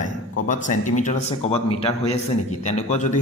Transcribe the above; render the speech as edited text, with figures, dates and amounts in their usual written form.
ক'ৰবাত চেণ্টিমিটাৰ আছে, ক'ৰবাত মিটাৰ হৈ আছে নেকি, তেনেকুৱা যদি।